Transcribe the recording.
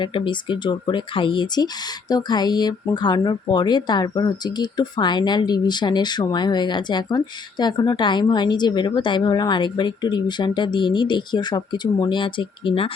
একটা বিস্কিট জোর করে খাইয়েছি। তো খাওয়ানোর পরে তারপর হচ্ছে কি একটু ফাইনাল রিভিশনের সময় হয়ে গেছে এখন। তো এখনও টাইম হয়নি যে বেরোবো, তাই ভাবলাম আরেকবার একটু রিভিশনটা দিয়ে নিই, দেখি ওর সব কিছু মনে আছে কি না।